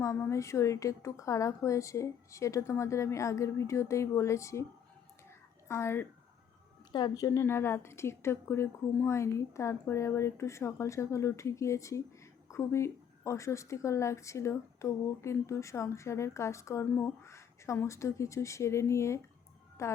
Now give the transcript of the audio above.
মামামের শরীরটা একটু খারাপ হয়েছে, সেটা তোমাদের আমি আগের ভিডিওতেই বলেছি। আর তার জন্যে না রাতে ঠিকঠাক করে ঘুম হয়নি। তারপরে আবার একটু সকাল সকাল উঠে গিয়েছি, খুবই অস্বস্তিকর লাগছিল। তবুও কিন্তু সংসারের কাজকর্ম সমস্ত কিছু সেরে নিয়ে।